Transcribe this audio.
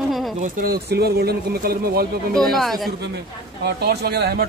तो इस तरह silver golden colour में वॉलपेपर मिलेगा 80 रुपए में। टॉर्च वगैरह, हैमर।